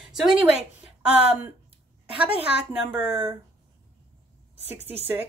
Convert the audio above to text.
So anyway, habit hack number 66.